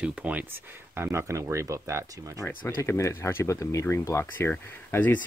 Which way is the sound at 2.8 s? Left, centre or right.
Left.